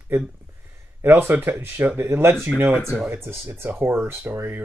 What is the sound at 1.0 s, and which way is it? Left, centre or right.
Speech, right.